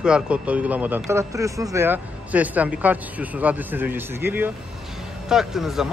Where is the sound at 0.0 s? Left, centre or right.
Centre.